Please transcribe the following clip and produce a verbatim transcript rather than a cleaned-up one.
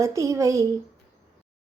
పతివై.